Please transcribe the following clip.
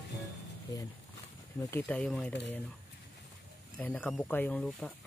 Ayan. Makita yung mga idol, ayan o. Ayan, nakabuka yung lupa.